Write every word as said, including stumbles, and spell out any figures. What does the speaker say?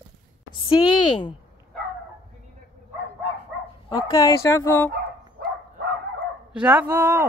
Sim! Ok, já vou. Já vou.